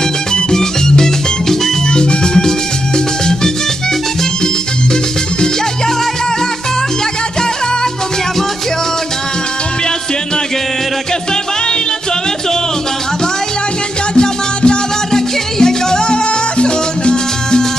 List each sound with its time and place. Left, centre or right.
0.3 s music: left
14.1 s music: left
15.1 s music: centre